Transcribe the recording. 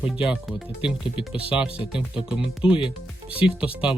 Подякувати тим, хто підписався, тим, хто коментує, всі, хто ставить.